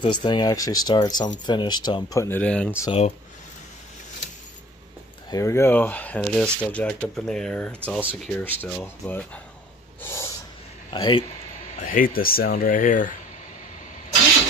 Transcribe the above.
This thing actually starts. I'm finished putting it in, so here we go. And it is still jacked up in the air. It's all secure still, but I hate this sound right here.